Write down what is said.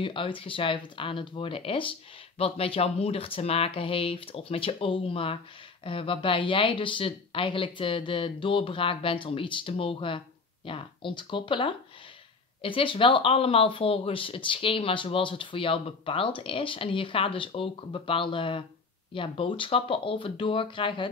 Nu uitgezuiverd aan het worden is. Wat met jouw moeder te maken heeft of met je oma. Waarbij jij dus eigenlijk de doorbraak bent om iets te mogen, ja, ontkoppelen. Het is wel allemaal volgens het schema zoals het voor jou bepaald is. En hier gaat dus ook bepaalde, ja, boodschappen over doorkrijgen.